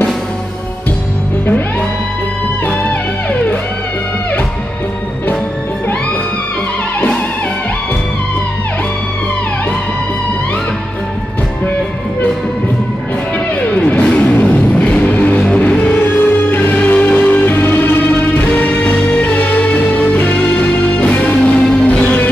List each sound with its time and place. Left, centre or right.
2.6 s music: left
13.7 s music: left